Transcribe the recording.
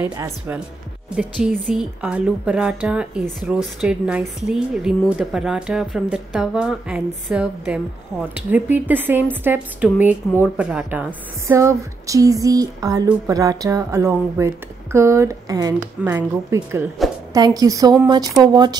As well. The cheesy aloo paratha is roasted nicely. Remove the paratha from the tawa and serve them hot. Repeat the same steps to make more parathas. Serve cheesy aloo paratha along with curd and mango pickle. Thank you so much for watching.